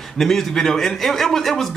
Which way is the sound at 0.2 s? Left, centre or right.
Centre.